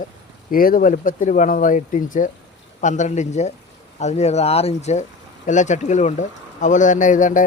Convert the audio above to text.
ഏത് വലുപ്പത്തിൽ വേണമെന്ന് 8 ഇഞ്ച്, 12 ഇഞ്ച്, അതിന് ചെറുത് 6 ഇഞ്ച് എല്ലാ ചട്ടികളുമുണ്ട്. അതുപോലെ തന്നെ ഏതാണ്ട്.